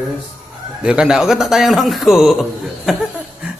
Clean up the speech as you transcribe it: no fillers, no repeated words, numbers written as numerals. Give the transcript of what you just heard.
Ya kan ndak kan tak tayang nangku.